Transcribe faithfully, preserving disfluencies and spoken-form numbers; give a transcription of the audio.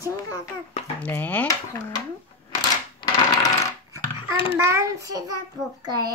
네. 한번 씻어볼까요?